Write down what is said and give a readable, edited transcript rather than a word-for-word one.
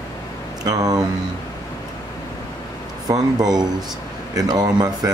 Fung Bowls and all my family.